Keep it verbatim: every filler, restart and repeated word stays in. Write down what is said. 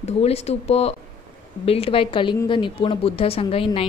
Dhauli Stupa built by Kalinga Nipuna Buddha Sangha in.